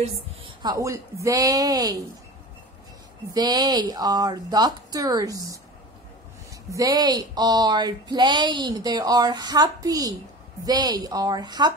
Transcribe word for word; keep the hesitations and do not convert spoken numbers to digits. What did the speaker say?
هقول they they are doctors. They are playing. They are happy. They are happy.